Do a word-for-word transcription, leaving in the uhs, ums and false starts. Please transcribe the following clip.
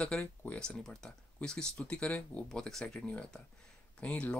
करे कोई असर नहीं पड़ता, कोई इसकी स्तुति करे वो बहुत एक्साइटेड नहीं हो जाता, कहीं।